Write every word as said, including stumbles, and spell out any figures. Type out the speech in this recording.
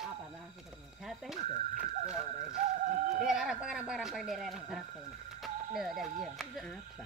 Apa nah? Sate itu. Dia rampang rampang rampang dia rampang. Dah dah iya. Apa?